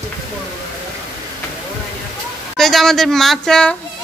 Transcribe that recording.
তো এই যে আমাদের মাচা।